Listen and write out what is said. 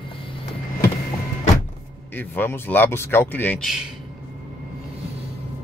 E vamos lá buscar o cliente.